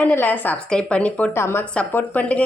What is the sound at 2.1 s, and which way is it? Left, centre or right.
Speech, left.